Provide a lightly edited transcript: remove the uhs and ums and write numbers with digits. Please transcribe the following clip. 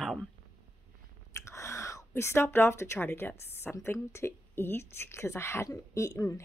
We stopped off to try to get something to eat because I hadn't eaten.